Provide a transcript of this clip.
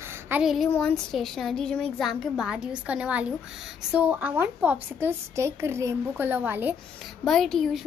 I really want stationery जो मैं exam के बाद यूज़ करने वाली हूँ। So I want popsicle stick rainbow colour वाले, बट यूजुअली।